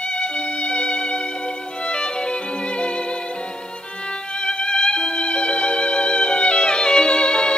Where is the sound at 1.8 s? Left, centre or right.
Left.